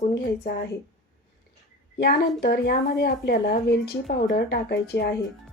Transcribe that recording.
घ्यायचा आहे. यानंतर यामध्ये आपल्याला वेलची पावडर टाकायची आहे.